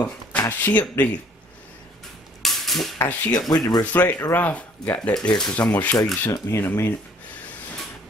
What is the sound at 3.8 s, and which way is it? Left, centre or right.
Speech, left.